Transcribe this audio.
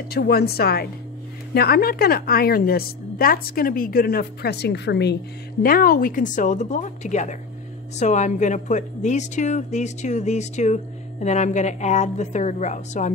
To one side. Now I'm not going to iron this. That's going to be good enough pressing for me. Now we can sew the block together. So I'm going to put these two, these two, these two, and then I'm going to add the third row. So I'm